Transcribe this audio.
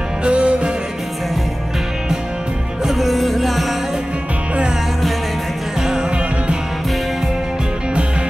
Nobody can say the blue light, line really down.